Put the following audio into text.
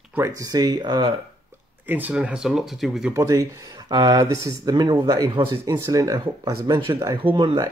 Great to see. Insulin has a lot to do with your body. This is the mineral that enhances insulin, as I mentioned, a hormone that